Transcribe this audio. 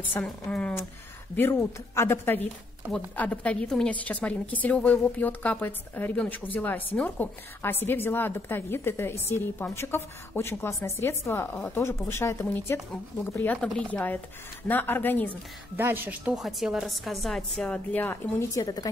Берут адаптовит. Вот адаптовит у меня сейчас Марина Киселева его пьет, капает. Ребеночку взяла семерку, а себе взяла адаптовит. Это из серии памчиков. Очень классное средство, тоже повышает иммунитет, благоприятно влияет на организм. Дальше, что хотела рассказать для иммунитета. Это,